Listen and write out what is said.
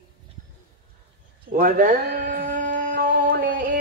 وذا النون.